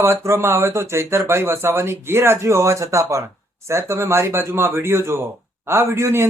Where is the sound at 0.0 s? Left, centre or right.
Right.